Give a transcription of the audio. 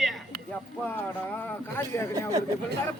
எப்பாடா காது கேட்கலையா அவருக்கு? இவ்வளவு நேரம்.